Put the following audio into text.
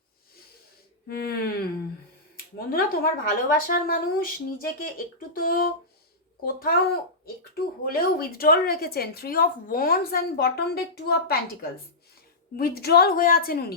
বন্ধুরা, তোমার ভালোবাসার মানুষ নিজেকে একটু তো কোথাও একটু হলেও উইথড্রল রেখেছেন। Three of Wands and bottom deck Two of Pentacles, withdrawal হয়ে আছেন উনি।